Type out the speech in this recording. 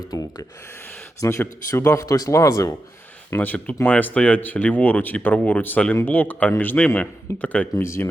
Втулки. Значить, сюди хтось лазив. Значить, тут має стояти ліворуч і праворуч салінблок, а між ними, ну, така як мізинець.